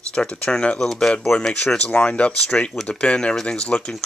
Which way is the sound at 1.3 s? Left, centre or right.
Left.